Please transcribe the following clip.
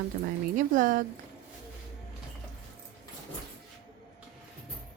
To my mini vlog.